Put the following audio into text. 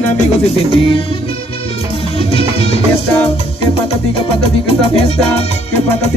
Amigos y sin ti. Fiesta, qué fantástica, fantástica esta fiesta, qué fantástica.